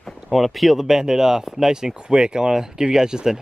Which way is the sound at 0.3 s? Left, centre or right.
Centre.